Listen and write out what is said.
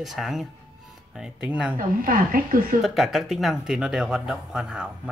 Sáng nhé. Đấy, tính năng sống và cách cư xử. Tất cả các tính năng thì nó đều hoạt động hoàn hảo.